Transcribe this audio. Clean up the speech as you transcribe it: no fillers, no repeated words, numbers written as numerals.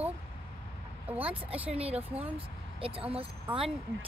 Once a tornado forms, it's almost